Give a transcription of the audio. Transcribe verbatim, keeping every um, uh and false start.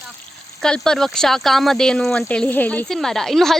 ಕಲ್ಪವೃಕ್ಷ, ಕಾಮಧೇನು ಅಂತೇಳಿ ಹೇಳಿ ಹಲಸಿನ ಮರ. ಇನ್ನು.